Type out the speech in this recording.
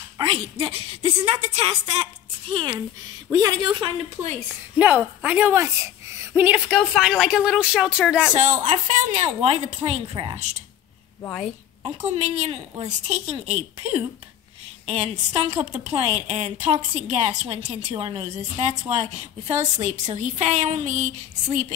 All right, this is not the task at hand. We gotta go find a place. No, I know what. We need to go find like a little shelter that... So I found out why the plane crashed. Why? Uncle Minion was taking a poop and stunk up the plane, and toxic gas went into our noses. That's why we fell asleep. So he found me sleep.